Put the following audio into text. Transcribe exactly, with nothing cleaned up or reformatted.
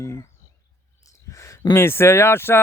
মিশে আসা।